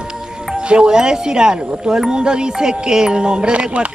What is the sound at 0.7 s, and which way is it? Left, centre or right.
Speech, right.